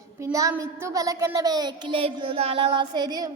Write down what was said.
പിന്നെ അമിത്തു ബലൊക്കെ എന്റെ ബാക്കിലായിരുന്നു. നാലാം ക്ലാസ്സുകാർ.